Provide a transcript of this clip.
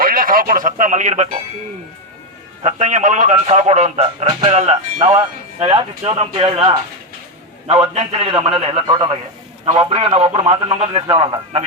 ಒಳ್ಳೆ ಸಾವು ಕೊಡು, ಸತ್ತ ಮಲಗಿರ್ಬೇಕು, ಸತ್ತಂಗೆ ಮಲಗಬೇಕು, ಹಂಗೆ ಸಾವು ಕೊಡು ಅಂತ ರಸ್ತೆಗಲ್ಲ. ನಾವ್ ಯಾಕೆ ಚೋದ್ ಅಂತ ಹೇಳ, ನಾವು 18 ಜನ ನಮ್ಮ ಮನೇಲಿ ಎಲ್ಲ ಟೋಟಲ್ ಆಗಿ. ನಾವೊಬ್ರು ಮಾತ್ರ ನುಂಗಲ್ ನಿಲ್ಸವಲ್ಲ. ನಮ್.